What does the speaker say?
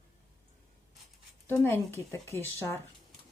Тоненький такий шар.